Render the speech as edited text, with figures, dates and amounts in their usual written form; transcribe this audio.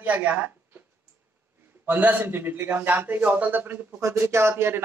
दिया गया है 15 सेंटीमीटर। लेकिन हम जानते हैं कि अवतल दर्पण की फोकस दूरी क्या होती है?